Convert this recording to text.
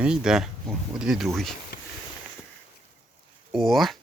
Не йде. О, от є й другий. О!